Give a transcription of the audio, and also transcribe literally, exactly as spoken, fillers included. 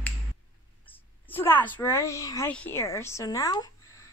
So guys, we're right here. So now.